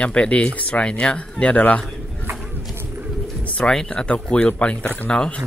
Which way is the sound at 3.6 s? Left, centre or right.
Centre.